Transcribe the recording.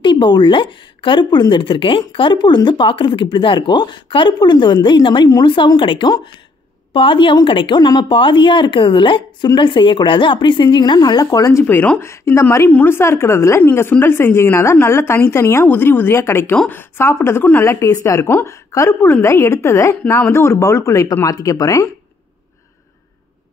பவுலில் கருப்புளுந்து எடுத்திருக்கேன். கருப்புளுந்து பார்க்குறதுக்கு இப்படி தான் இருக்கும். கருப்புளுந்து வந்து இந்த மாதிரி முழுசாகவும் கிடைக்கும், பாதியாகவும் கிடைக்கும். நம்ம பாதியாக இருக்கிறதுல சுண்டல் செய்யக்கூடாது. அப்படி செஞ்சிங்கன்னா நல்லா குழஞ்சி போயிடும். இந்த மாதிரி முழுசாக இருக்கிறதுல நீங்கள் சுண்டல் செஞ்சிங்கன்னா தான் நல்லா தனித்தனியாக உதிரி உதிரியாக கிடைக்கும். சாப்பிட்றதுக்கும் நல்லா டேஸ்ட்டாக இருக்கும். கருப்புளுந்தை எடுத்ததை நான் வந்து ஒரு பவுலுக்குள்ளே இப்போ மாற்றிக்க போகிறேன்.